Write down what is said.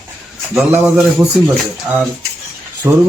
ধল্লা বাজারের পশ্চিম পাশে। আর শোরুম।